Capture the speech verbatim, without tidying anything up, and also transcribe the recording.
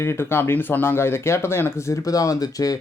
இருக்கான் அப்படின்னு சொன்னாங்க. இதை கேட்டதும் எனக்கு சிரிப்பு தான் வந்துச்சு.